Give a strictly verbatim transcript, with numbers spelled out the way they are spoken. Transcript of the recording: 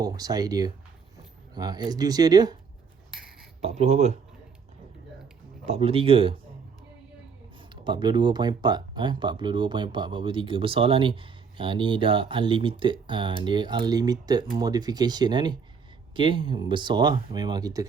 Saiz dia. Ha, exducer dia empat puluh apa? empat puluh tiga. empat puluh dua perpuluhan empat eh, empat puluh dua perpuluhan empat, empat puluh tiga. Besar lah ni. Ha, ni dah unlimited. Ha, dia unlimited modification lah ni. Okey, besar lah. Memang kita.